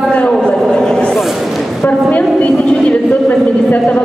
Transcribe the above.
Область. Спортсмен 1980.